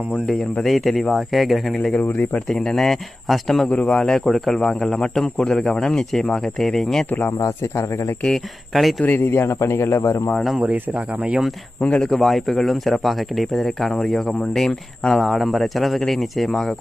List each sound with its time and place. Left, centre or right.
0.1 s speech: centre
2.0 s speech: left
2.5 s speech: centre
3.7 s speech: centre
7.1 s speech: left
7.4 s speech: left
8.2 s speech: centre
9.0 s speech: left
10.6 s speech: right
11.8 s speech: centre
12.0 s speech: centre